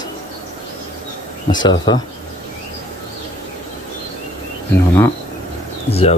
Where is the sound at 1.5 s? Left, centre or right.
Centre.